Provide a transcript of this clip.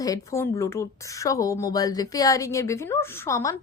Headphone, Bluetooth সহ mobile repairing এর বিভিন্ন সামান।